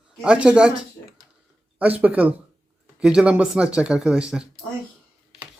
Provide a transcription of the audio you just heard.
Aç hadi aç. Aç bakalım. Gece lambasını açacak arkadaşlar. Ay.